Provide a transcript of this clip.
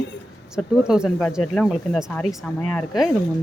So 2000 பட்ஜெட்டில் உங்களுக்கு இந்த சாரீ செமையாக இருக்குது. இது.